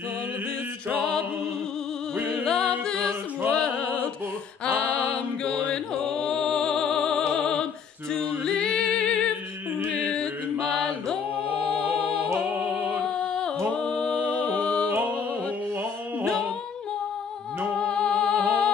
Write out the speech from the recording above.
All this trouble of this world, I'm going home to live with my Lord. No more.